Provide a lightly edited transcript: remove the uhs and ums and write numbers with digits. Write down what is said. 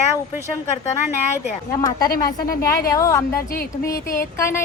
उपोषण करताना न्याय द्या. या म्हातारे माणसांना न्याय द्या हो आमदारजी. तुम्ही इथे येत काय नाही?